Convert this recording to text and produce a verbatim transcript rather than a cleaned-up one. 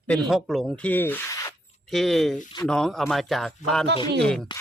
เป็นฮกหลงที่ ที่น้องเอามาจากบ้านผมเอง